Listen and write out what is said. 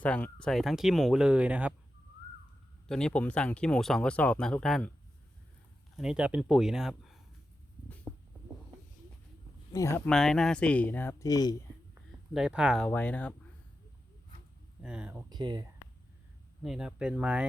สั่งใส่ทั้งขี้หมูเลยนะครับ ตัวนี้ผมสั่งขี้หมู2กระสอบนะทุกท่าน อันนี้จะเป็นปุ๋ยนะครับ นี่ครับไม้หน้าสี่นะครับที่ ได้ผ่าไว้นะครับ โอเค นี่นะเป็นไม้